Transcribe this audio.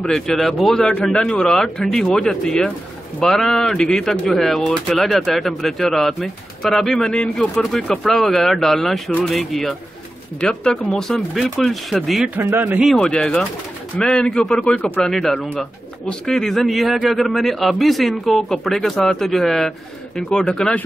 Temperature है, बहुत ज़्यादा ठंडा नहीं हो रहा, ठंडी हो जाती है, 12 डिग्री तक जो है वो चला जाता है टेम्परेचर रात में। पर अभी मैंने इनके ऊपर कोई कपड़ा वगैरह डालना शुरू नहीं किया। जब तक मौसम बिल्कुल शदीद ठंडा नहीं हो जाएगा मैं इनके ऊपर कोई कपड़ा नहीं डालूंगा। उसके रीज़न ये है कि अगर मैंने अभी से इनको कपड़े के साथ जो है इनको ढकना।